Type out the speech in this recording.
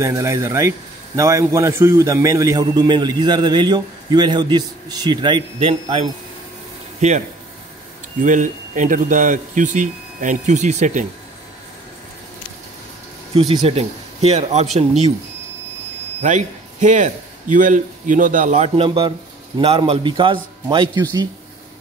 Analyzer, right? Now I am gonna show you the manually how to do manually. These are the value. You will have this sheet, right? Then I'm here. You will enter to the QC and QC setting. QC setting. Here option new, right? Here you will, you know, the lot number normal, because my QC.